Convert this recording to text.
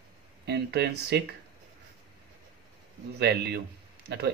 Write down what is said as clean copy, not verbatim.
ઇન્ટ્રિન્સિક value અથવા.